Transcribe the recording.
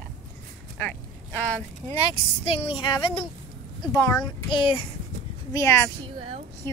Alright. Next thing we have in the barn is we have Hugo.